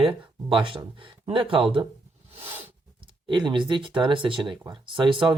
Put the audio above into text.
Başlandı. Ne kaldı? Elimizde iki tane seçenek var. Sayısal